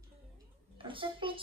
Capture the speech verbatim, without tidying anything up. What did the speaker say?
Princess Peach.